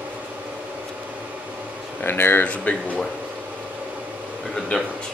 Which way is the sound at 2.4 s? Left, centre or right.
Left.